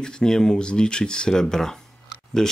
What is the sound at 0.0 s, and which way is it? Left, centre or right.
Speech, centre.